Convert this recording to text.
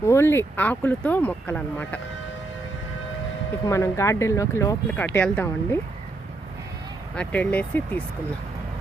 Only ఆకులతో మొక్కలు అన్నమాట. ఇక మనం గార్డెన్లోకి లోపలికి అటు వెళ్దామండి. అటు వెళ్ళేసి తీసుకుందాం.